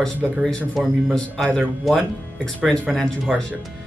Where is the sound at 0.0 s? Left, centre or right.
Centre.